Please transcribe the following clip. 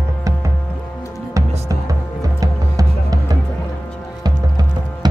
You missed it.